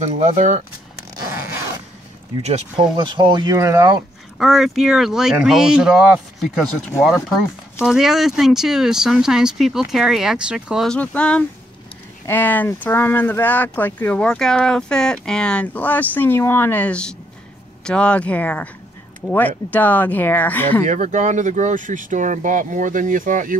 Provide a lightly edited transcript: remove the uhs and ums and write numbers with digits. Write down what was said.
In leather, you just pull this whole unit out. Or if you're like me, and hose it off because it's waterproof. Well, the other thing too is sometimes people carry extra clothes with them and throw them in the back, like your workout outfit, and the last thing you want is dog hair. Wet dog hair. Have you ever gone to the grocery store and bought more than you thought you